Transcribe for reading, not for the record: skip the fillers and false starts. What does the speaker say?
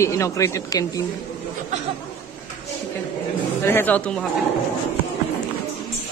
Inaugurated canteen. ठीक है, रह जाओ तुम वहाँ पे।